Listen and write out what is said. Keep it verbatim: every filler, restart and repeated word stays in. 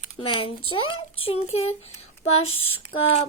Məncə, çünki başqa.